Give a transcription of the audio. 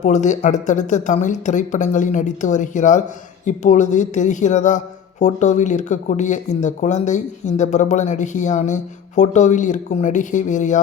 தற்பொழுது அடுத்தடுத்த தமிழ் திரைப்படங்களில் நடித்து வருகிறார். இப்பொழுது தெரிகிறதா போட்டோவில் இருக்கக்கூடிய இந்த குழந்தை இந்த பிரபல நடிகையான? போட்டோவில் இருக்கும் நடிகை வேறு.